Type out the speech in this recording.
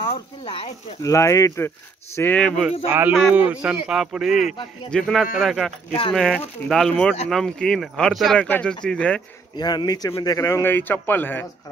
Light, सेब, आलू, सनपापड़ी, जितना तरह का इसमें है, दाल मोट, नमकीन, हर तरह का जो चीज है। यहाँ नीचे में देख रहे होंगे ये चप्पल है।